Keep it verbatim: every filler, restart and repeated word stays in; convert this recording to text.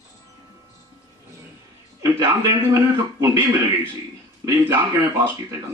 امتحان دین دی مینوں اک کنڈی مل گئی سی وی امتحان کیویں پاس کیتے جاندے۔